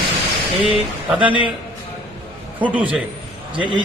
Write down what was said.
એ તદ્દન ખોટું છે. જે એ.